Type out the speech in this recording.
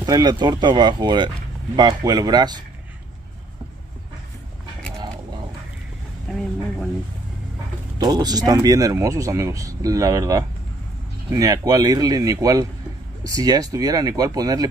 Trae la torta bajo el brazo. Wow, wow. También muy bonito. Todos están bien hermosos, amigos, la verdad. Ni a cuál irle, ni cuál. Si ya estuviera, ni cuál ponerle.